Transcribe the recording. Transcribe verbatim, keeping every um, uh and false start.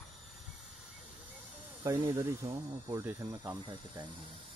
कहीं नहीं, इधर ही हूँ, पुलिस स्टेशन में काम था, ऐसे टाइम हो गया।